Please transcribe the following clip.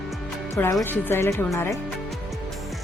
थोडा वेळ शिजायला ठेवणार आहे.